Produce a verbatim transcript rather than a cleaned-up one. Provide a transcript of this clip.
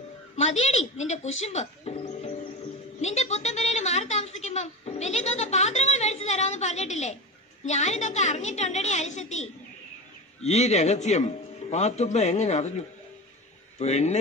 മതിയടി നിന്റെ കുശുമ്പ്. നിന്റെ പുത്തമ്പരയിൽ മാറി താമസിക്കുമ്പം വലിയ പാത്രങ്ങൾ മേടിച്ചു തരാമെന്ന് പറഞ്ഞിട്ടില്ലേ? ഞാനിതൊക്കെ അറിഞ്ഞിട്ടുണ്ടടി അരിശത്തി. ഈ രഹസ്യം പാത്തുമ്മ എങ്ങനെ അറിഞ്ഞു? പെണ്ണ്.